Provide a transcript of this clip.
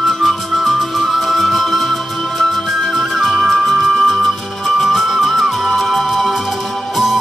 (no speech)